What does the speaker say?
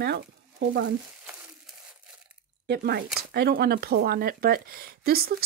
Out. Hold on. It might. I don't want to pull on it, but this looks